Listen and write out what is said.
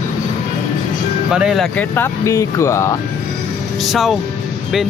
Và đây là cái táp bi cửa sau bên.